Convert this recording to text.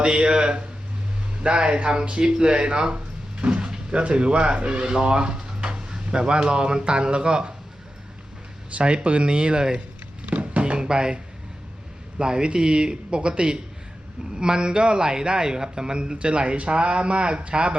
ดีได้ทำคลิปเลยเนาะ ก็ถือว่ารอ แบบว่ารอมันตันแล้วก็ ใช้ปืนนี้เลย ยิงไป หลายวิธีปกติ มันก็ไหลได้อยู่ครับ แต่มันจะไหลช้ามากช้าแบบ